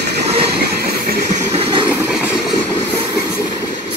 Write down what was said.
(no speech)